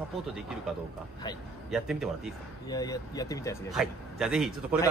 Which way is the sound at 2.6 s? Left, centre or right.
Centre.